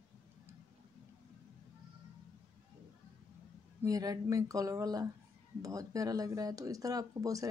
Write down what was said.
ये रेड में कॉलर वाला बहुत प्यारा लग रहा है। तो इस तरह आपको बहुत सारे।